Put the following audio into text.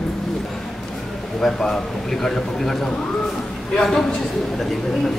भाई पब्लिक हट जाओ, पब्लिक हट जाओ। ये हटो पीछे से। देखने देना।